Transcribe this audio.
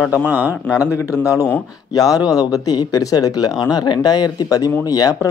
போராட்டமாக நடந்துக்கிட்டு இருந்தாலும் யாரும் அதை பற்றி பெருசாக எடுக்கல. ஆனால் 2013 ஏப்ரல்.